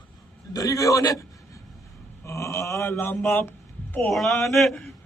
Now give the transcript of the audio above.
ડરી ગયો અને આ લાંબા પહોળા અને